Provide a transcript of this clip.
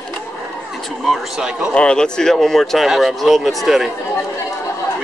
Into a motorcycle. All right, let's see that one more time. Where I'm holding it steady.